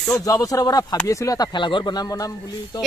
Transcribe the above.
তো যোৱা বছৰৰ পৰা ভাবি আছিলো এটা ভেলাঘৰ বনাম বনাম বুলি। তো।